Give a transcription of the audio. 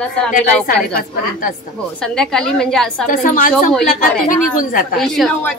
तर आम्ही लवकर संध्याकाळी 5:30 पर्यंत असतं. हो, संध्याकाळी म्हणजे असं आमचा जसा माल हिशोब संपला का तुम्ही निघून जाता. हिशोब.